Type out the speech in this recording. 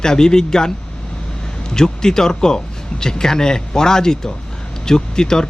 কিতাবি বিজ্ঞান, যুক্তিতর্ক যেখানে পরাজিত, যুক্তিতর্ক।